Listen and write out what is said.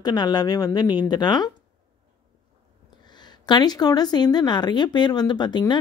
நல்லாவே வந்து நீந்தினான். கனிஷ்காவோட சேர்ந்து நிறைய பேர் வந்து பார்த்திங்கன்னா.